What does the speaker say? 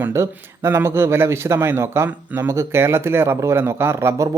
ഉണ്ട്. എന്നാൽ നമുക്ക് വില വിശദമായി നോക്കാം. നമുക്ക് കേരളത്തിലെ റബ്ബർ വില നോക്കാം. റബ്ബർ.